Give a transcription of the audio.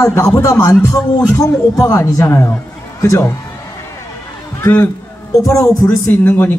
나보다 많다고 형 오빠가 아니잖아요. 그죠? 그 오빠라고 부를 수 있는 거니까.